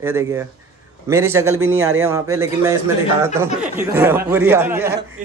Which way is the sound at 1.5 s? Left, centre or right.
Right.